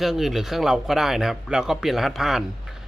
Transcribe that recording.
รื่องอื่นหรือเครื่องเราก็ได้นะครับ แล้วก็เปลี่ยนรหัสผ่าน